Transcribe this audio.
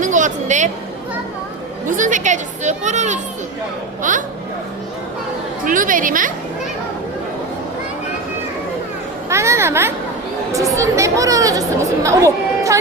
것 같은데? 무슨 색깔 주스? 뽀로로 주스. 어? 블루베리 맛? 바나나 맛? 주스인데 뽀로로 주스 무슨 맛? 어머!